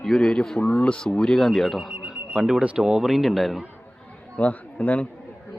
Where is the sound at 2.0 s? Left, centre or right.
Centre.